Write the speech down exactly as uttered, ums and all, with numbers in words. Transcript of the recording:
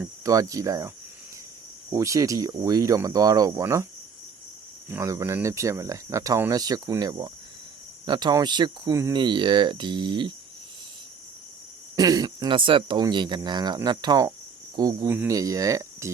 သွားကြည့်လိုက်အောင်ဟိုရှေ့ထိအဝေးကြီးတော့မသွားတော့ဘူးပေါ့နော်။ငါတို့ဘယ်နှစ်နှစ်ဖြစ်မလဲနှစ်ထောင့်ရှစ်ခုနှစ်ပေါ့။နှစ်ထောင့်ရှစ်ခုနှစ်ရဲ့ဒီနှစ်ဆယ့်သုံးကြိမ်ဂဏန်းကနှစ်ထောင့်ကိုးခုနှစ်ရဲ့ဒီ